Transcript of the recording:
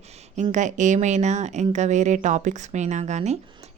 ఇంకా ఏమైనా ఇంకా వేరే టాపిక్స్ పైన కానీ.